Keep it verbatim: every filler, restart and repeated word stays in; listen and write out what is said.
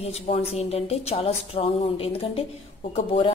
H bonds ఏంటంటే చాలా స్ట్రాంగ్గా ఉంటాయి, ఎందుకంటే ఒక బోరాన్.